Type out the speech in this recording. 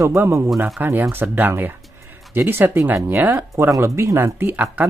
Coba menggunakan yang sedang ya. Jadi settingannya kurang lebih nanti akan